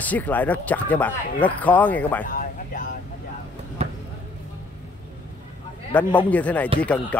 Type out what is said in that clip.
Siết lại rất chặt nha bạn, rất khó nha các bạn. Đánh bóng như thế này chỉ cần.